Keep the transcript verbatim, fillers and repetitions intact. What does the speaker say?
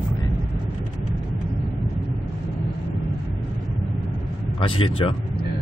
아시겠죠? 네.